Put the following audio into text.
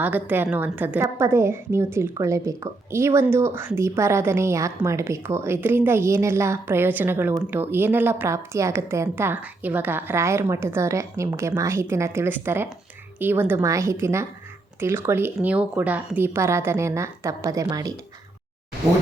ಆಗುತ್ತೆ ಅನ್ನುವಂಥದ್ದು ತಪ್ಪದೇ ನೀವು ತಿಳ್ಕೊಳ್ಳೇಬೇಕು. ಈ ಒಂದು ದೀಪಾರಾಧನೆ ಯಾಕೆ ಮಾಡಬೇಕು, ಇದರಿಂದ ಏನೆಲ್ಲ ಪ್ರಯೋಜನಗಳು ಉಂಟು, ಏನೆಲ್ಲ ಪ್ರಾಪ್ತಿಯಾಗುತ್ತೆ ಅಂತ ಇವಾಗ ರಾಯರ ಮಠದವರೇ ನಿಮಗೆ ಮಾಹಿತಿನ ತಿಳಿಸ್ತಾರೆ. ಈ ಒಂದು ಮಾಹಿತಿನ ತಿಳ್ಕೊಳ್ಳಿ, ನೀವು ಕೂಡ ದೀಪಾರಾಧನೆಯನ್ನು ತಪ್ಪದೆ ಮಾಡಿ.